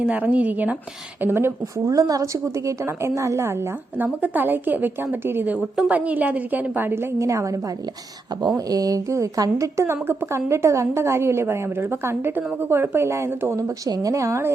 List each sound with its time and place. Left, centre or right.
0.0 s a woman's voice: centre
1.2 s a woman's voice: right
1.9 s a woman's voice: right
3.9 s a woman's voice: right
5.5 s a woman's voice: centre; by 7.6 s right
8.4 s a woman's voice: right
9.7 s a woman's voice: right
13.6 s a woman's voice: right